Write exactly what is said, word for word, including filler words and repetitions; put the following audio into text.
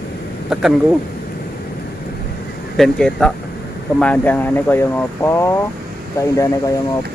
Tekenku ben ketok pemandangannya kaya ngopo, keindahannya kaya ngopo.